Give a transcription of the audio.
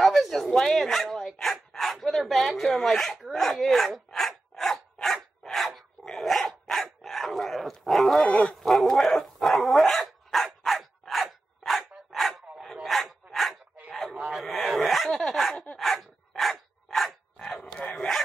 Nova's just laying there, like, with her back to him, like, screw you.